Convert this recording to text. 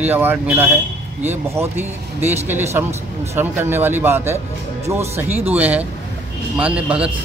Award मिला है। ये बहुत ही देश के लिए श्रम करने वाली बात है। जो शहीद हुए हैं माननीय भगत।